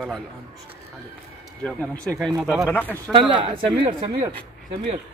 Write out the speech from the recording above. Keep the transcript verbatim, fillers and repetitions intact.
طلع الآن. يلا امسك هاي النظارات. طلع سمير سمير سمير.